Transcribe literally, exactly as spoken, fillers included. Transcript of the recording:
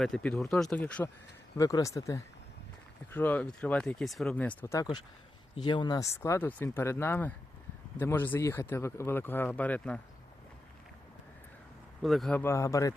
Під гуртожиток, якщо використати, якщо відкривати якесь виробництво. Також є у нас склад, от він перед нами, де може заїхати великогабаритна, великогабаритна.